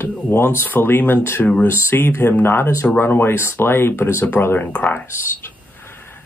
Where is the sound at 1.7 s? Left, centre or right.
Left.